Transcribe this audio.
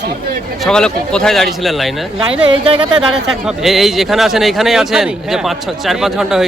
সকালে কোথায় দাঁড়িয়েছিলেন লাইনে? লাইনে এই জায়গাটায় দাঁড়িয়েছে একভাবে। এই যেখানে আছেন এইখানেই আছেন? এই যে 4-5 ঘন্টা হয়ে।